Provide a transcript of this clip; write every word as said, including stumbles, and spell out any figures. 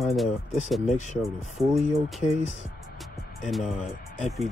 Kinda, this a mixture of the Folio case and uh Epi.